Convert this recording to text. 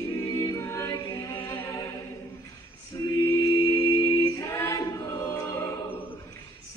Dream again, sweet and low.